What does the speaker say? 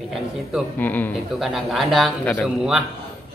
Di situ. Itu kadang-kadang ini semua.